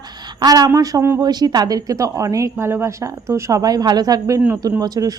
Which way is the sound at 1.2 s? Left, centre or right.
Right.